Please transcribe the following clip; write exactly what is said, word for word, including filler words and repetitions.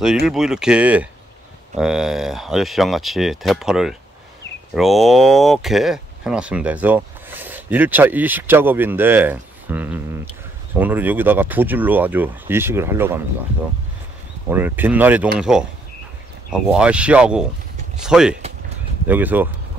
일부 이렇게 에, 아저씨랑 같이 대파를 이렇게 해놨습니다. 그래서 일 차 이식 작업인데, 음, 오늘은 여기다가 두 줄로 아주 이식을 하려고 합니다. 그래서 오늘 빛나리 동서 하고 아시하고 서희 여기서.